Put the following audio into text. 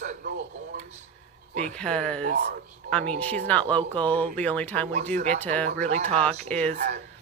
Because, I mean, she's not local. The only time we do get to really talk is